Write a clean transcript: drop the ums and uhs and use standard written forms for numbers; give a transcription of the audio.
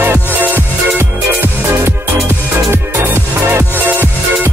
(no speech)